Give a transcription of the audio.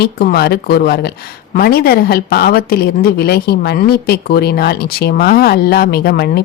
மன்னிக்குமாறு கூறுவார்கள். மனிதர்கள் பாவத்தில் இருந்து விலகி மன்னிப்பை கூறினால் நிச்சயமாக அல்லாஹ் மிக.